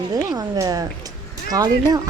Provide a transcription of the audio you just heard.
அங்கே காலையில்.